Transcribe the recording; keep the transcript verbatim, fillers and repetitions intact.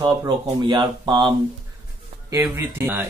সব রকম air pump, everything.